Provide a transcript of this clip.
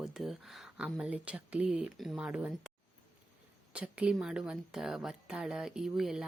ಆಮೇಲೆ ಚಕ್ಲಿ ಮಾಡುವಂಥ ಒತ್ತಾಳ ಇವು ಎಲ್ಲ.